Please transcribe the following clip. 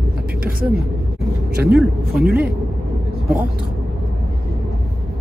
On n'a plus personne. J'annule, faut annuler. On rentre.